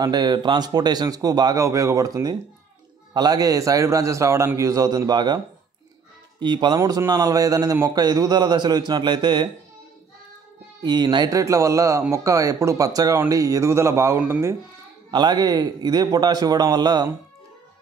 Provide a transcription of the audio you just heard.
అంటే ట్రాన్స్పోర్టేషన్స్కు బాగా ఉపయోగపడుతుంది. అలాగే సైడ్ బ్రాంచెస్ రావడానికి యూజ్ అవుతుంది బాగా. ఈ 13-045 అనేది మొక్క ఎదుగుదల దశలో ఇచ్చినట్లయితే ఈ నైట్రేట్ల వల్ల మొక్క ఎప్పుడు పచ్చగా ఉండి ఎదుగుదల బాగుంటుంది. అలాగే ఇదే పొటాష్ ఇవ్వడం వల్ల.